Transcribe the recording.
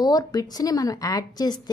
4 బిట్స్ని మనం యాడ్ చేస్తే.